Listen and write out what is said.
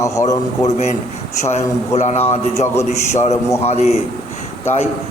হরণ করবেন স্বয়ং ভোলানাথ জগদীশ্বর মহাদেব। তাই।